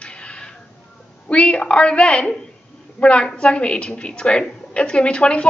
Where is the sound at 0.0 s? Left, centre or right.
Left.